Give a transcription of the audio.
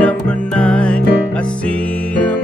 Number 9. I see.